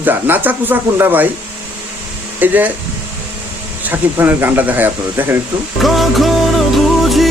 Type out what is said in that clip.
নাচা কুচা কোনটা ভাই? এই যে শাকিব খানের গানটা দেখায় আপনারা, দেখেন একটু। কখনো বুঝি।